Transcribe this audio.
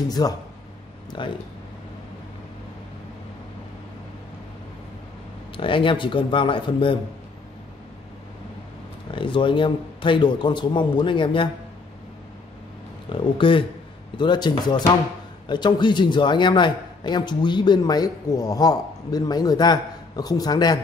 Chỉnh sửa. Đấy. Đấy, anh em chỉ cần vào lại phần mềm. Đấy, rồi anh em thay đổi con số mong muốn anh em nhé. Đấy, ok, thì tôi đã chỉnh sửa xong. Đấy, trong khi chỉnh sửa anh em này, anh em chú ý bên máy của họ, bên máy người ta nó không sáng đèn.